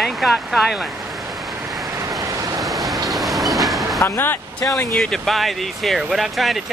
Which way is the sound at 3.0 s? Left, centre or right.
Centre.